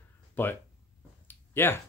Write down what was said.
But yeah,